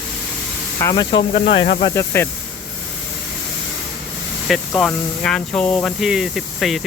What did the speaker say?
พามาชมกันหน่อยครับว่าจะเสร็จก่อนงานโชว์วันที่ 14